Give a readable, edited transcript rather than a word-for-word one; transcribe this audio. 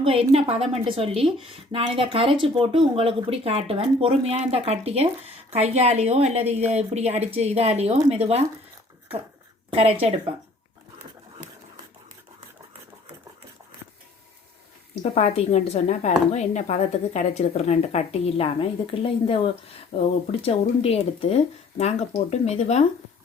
என்ன பதம்ன்ட்டு சொல்லி நான் இதை கரைச்சி போட்டு உங்களுக்கு இப்படி காட்டுவேன். பொறுமையாக இந்த கட்டியை கையாலேயோ அல்லது இதை இப்படி அடித்து இதாலேயோ மெதுவாக கரைச்சி எடுப்பேன். இப்போ பார்த்தீங்கன்னு சொன்னால் பாருங்க என்ன பதத்துக்கு கரைச்சிருக்கிறேன், கட்டி இல்லாமல். இதுக்குள்ளே இந்த பிடிச்ச உருண்டையை எடுத்து நாங்கள் போட்டு மெதுவாக.